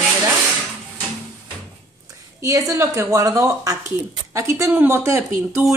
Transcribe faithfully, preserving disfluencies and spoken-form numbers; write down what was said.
Y esto es lo que guardo aquí. Aquí tengo un bote de pintura.